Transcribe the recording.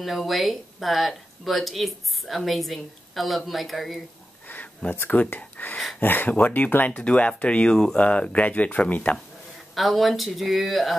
A way, but it's amazing. I love my career. That's good. What do you plan to do after you graduate from ITAM? I want to do